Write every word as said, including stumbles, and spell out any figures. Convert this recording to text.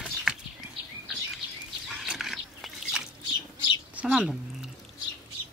そうなんだ。